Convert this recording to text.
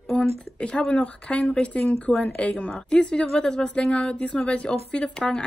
Und ich habe noch keinen richtigen Q&A gemacht. Dieses Video wird etwas länger. Diesmal werde ich auf viele Fragen